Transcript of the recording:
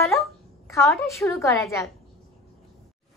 চলো খাওয়াটা শুরু করা যাক।